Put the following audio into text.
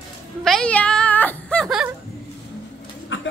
भैया।